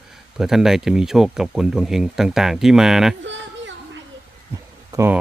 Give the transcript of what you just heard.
เผื่อท่านใดจะมีโชคกับคนดวงเฮงต่างๆ ที่มานะ ก็